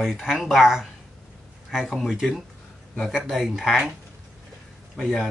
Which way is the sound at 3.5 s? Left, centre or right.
Centre.